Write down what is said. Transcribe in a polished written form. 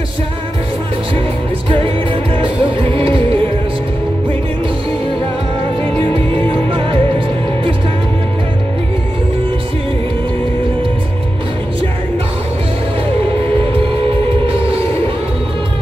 The satisfaction is greater than the risk. When you look in your eyes and you realize this time you can't resist. You change my